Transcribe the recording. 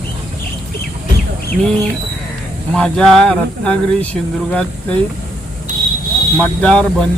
मी माझ्या रत्नागिरी सिंधुदुर्गातील मतदार बंधू.